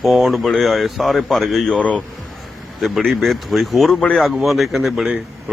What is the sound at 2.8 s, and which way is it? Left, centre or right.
A man's voice, centre.